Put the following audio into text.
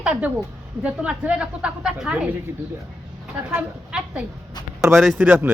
তার দেবো যে তোমার ছেলেরা কোথা কোথা খায়। তার একটাই। বাইরে স্ত্রী আপনি?